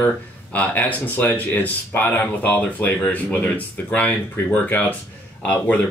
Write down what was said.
Axe and Sledge is spot on with all their flavors, whether it's the grind, pre-workouts, where their